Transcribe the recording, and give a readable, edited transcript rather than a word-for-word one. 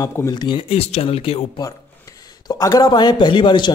आपको मिलती हैं इस चैनल के ऊपर। तो अगर आप आए हैं पहली बार इस चैनल।